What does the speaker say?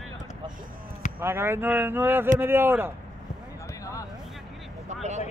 Para que no hace media hora.